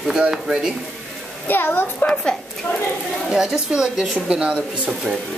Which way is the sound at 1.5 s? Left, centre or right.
Left.